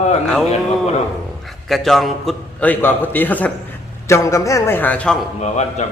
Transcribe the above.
เงินเดือนออกบ่เนาะ กระจองกุฏเอ้ยกองกุฏิว่าซั่นจองกำแพงไว้หาช่อง บ่วันจอง